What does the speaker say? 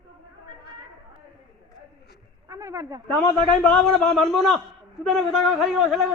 আমার বাড়ি যা। আমার জায়গা আমি বাড়াবো না, মানবো না। তুই কথা খাই।